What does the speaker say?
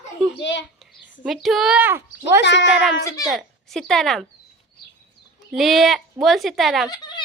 મીઠું, બોલ સીતારામ, સીતારામ સીતારામ. લે, બોલ સીતારામ.